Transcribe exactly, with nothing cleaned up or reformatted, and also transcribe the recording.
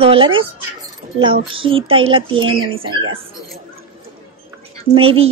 Dólares. La hojita ahí la tiene, mis amigas. Maybe.